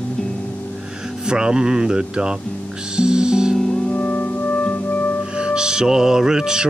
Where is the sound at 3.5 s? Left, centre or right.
Centre.